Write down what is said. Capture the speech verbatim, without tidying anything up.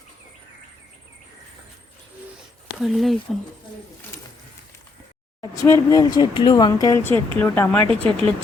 పళ్ళు అయిపోయినాయి. పచ్చిమిరపకాయల చెట్లు, వంకాయల చెట్లు, టమాటా చెట్లు.